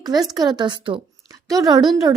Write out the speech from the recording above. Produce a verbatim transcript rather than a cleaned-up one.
Request करत असतो. तो रडून रडून.